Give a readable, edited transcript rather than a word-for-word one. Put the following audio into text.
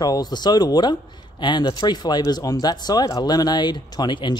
Controls the soda water, and the three flavors on that side are lemonade, tonic, and